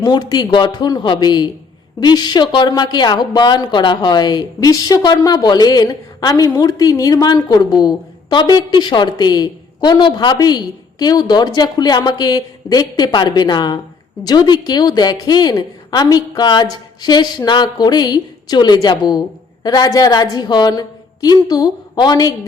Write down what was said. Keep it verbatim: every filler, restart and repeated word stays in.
মূর্তি গঠন হবে। বিশ্বকর্মাকে আহ্বান করা হয়। বিশ্বকর্মা বলেন, আমি মূর্তি নির্মাণ করব, তবে একটি শর্তে, কোনোভাবেই কেউ দরজা খুলে আমাকে দেখতে পারবে না। যদি কেউ দেখেন, আমি কাজ শেষ না করেই চলে যাব। রাজা রাজি হন, কিন্তু অনেক।